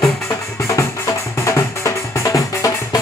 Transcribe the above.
(no speech)